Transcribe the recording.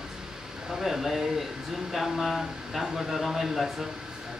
तपाईँहरूलाई जुन काममा काम गर्दा रमाइलो लाग्छ।